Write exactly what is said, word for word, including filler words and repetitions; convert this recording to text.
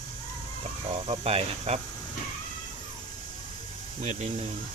ตะขอเข้าไปนะครับ มืดนิดนึง